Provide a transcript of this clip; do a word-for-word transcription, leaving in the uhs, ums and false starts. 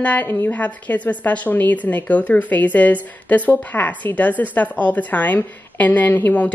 That and you have kids with special needs and they go through phases, this will pass. He does this stuff all the time and then he won't